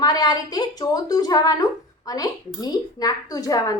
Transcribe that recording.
તમારે આ રીતે ચોળતું જવાનું અને ઘી નાખતું જવાનું.